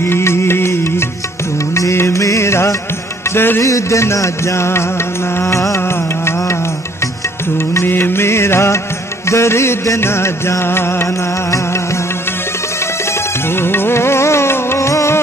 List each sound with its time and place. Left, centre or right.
0.0 s music: left
3.3 s music: left
3.6 s music: left
5.8 s music: left
13.5 s music: left